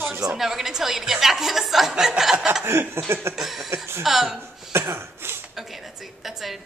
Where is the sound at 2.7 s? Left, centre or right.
Right.